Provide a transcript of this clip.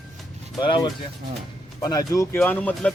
બરાબર છે. પણ હજુ કહેવાનો મતલબ.